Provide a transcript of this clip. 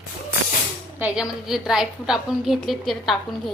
त्याच्यामध्ये जे ड्रायफ्रूट आपण घेतले ते टाकून घ्यायचे.